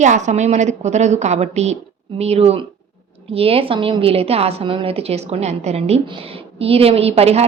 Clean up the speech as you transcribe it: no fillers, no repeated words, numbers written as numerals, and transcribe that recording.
ఆ సమయం అనేది కుదరదు కాబట్టి మీరు ఏ సమయం వీలైతే ఆ సమయంలో అయితే చేసుకోండి, అంతేనండి. ఈ పరిహారం.